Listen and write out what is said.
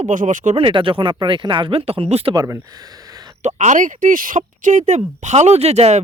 বসবাস করবেন, এটা যখন আপনারা এখানে আসবেন তখন বুঝতে পারবেন। তো আরেকটি সবচেয়ে ভালো যে